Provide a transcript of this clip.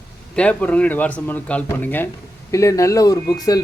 தேவைப்படுறவங்க என்னோடய வாட்ஸ்அப் நம்பருக்கு கால் பண்ணுங்கள். இல்லை நல்ல ஒரு புக் செல்ஃப்.